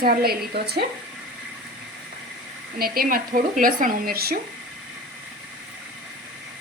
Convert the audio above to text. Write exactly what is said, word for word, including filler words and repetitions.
Jar લઈ લીધો છે અને તેમાં થોડુંક લસણ ઉમેરશું.